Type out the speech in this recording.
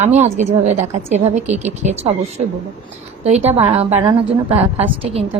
আমি আজকে যেভাবে দেখাচ্ছি এভাবে কে কে খেয়েছো অবশ্যই বলো। তো এটা বানানোর জন্য ফার্স্টে কিন্তু।